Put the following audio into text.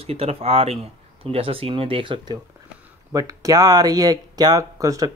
उसकी तरफ आ रही हैं, तुम जैसा सीन में देख सकते हो। बट क्या आ रही है, क्या कंस्ट्रक्ट।